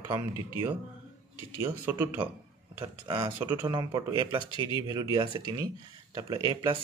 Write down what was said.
প্ৰথম, দ্বিতীয়, তৃতীয়, চতুৰ্থ, অৰ্থাৎ চতুৰ্থ নম্বৰ পদটো এ প্লাছ 3 ডিৰ ভেলু দিয়া আছে 3। তাৰপৰা এ প্লাছ।